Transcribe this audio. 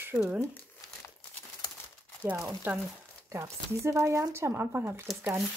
Schön. Ja, und dann gab es diese Variante. Am Anfang habe ich das gar nicht